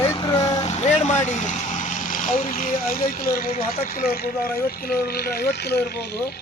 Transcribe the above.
ರೈತರ ಗ್ರೇಡ್ ಮಾಡಿ ಅವರಿಗೆ 5-5 ಕಿಲೋ ಇರ್ಬೋದು, 10-10 ಕಿಲೋ ಇರ್ಬೋದು, ಅವ್ರು 50 ಕಿಲೋ ಇರ್ಬೋದು, 50 ಕಿಲೋ ಇರ್ಬೋದು.